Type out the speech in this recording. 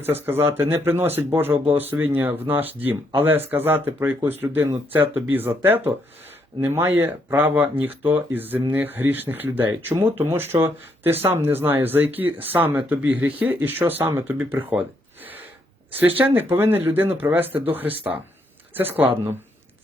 Це сказати, не приносять Божого благословення в наш дім. Але сказати про якусь людину "це тобі за те-то" не має права ніхто із земних грішних людей. Чому? Тому що ти сам не знаєш, за які саме тобі гріхи і що саме тобі приходить. Священник повинен людину привести до Христа. Це складно.